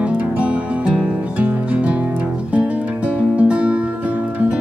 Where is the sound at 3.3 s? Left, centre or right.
Right.